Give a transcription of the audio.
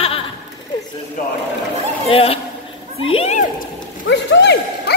This dog. Yeah. See? Where's your toy?